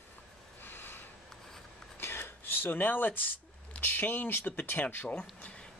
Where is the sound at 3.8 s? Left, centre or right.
Left.